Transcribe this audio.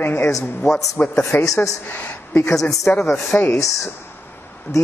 Is what's with the faces, because instead of a face,